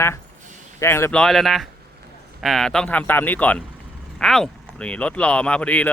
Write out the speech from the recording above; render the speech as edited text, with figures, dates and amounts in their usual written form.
นะ แจ้งเรียบร้อยแล้วนะ ต้องทำตามนี้ก่อน เอ้า นี่รถหล่อมาพอดีเลย